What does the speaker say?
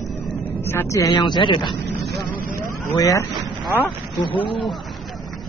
साँच्चै यहीँ आउँछ यार यो त। हो यार। ओहो।